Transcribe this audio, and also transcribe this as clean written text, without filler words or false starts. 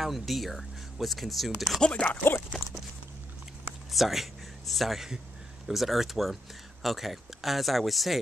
Deer was consumed. Oh my god! Oh my! Sorry. Sorry. It was an earthworm. Okay, as I was saying.